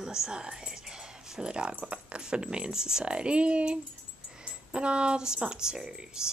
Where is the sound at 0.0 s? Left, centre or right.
Centre.